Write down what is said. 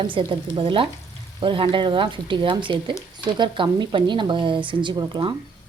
சேர்த்துறதுக்கு பதிலாக ஒரு 100 gram 50 gram சேர்த்து சுகர் கம்மி பண்ணி நம்ம செஞ்சு கொடுக்கலாம்.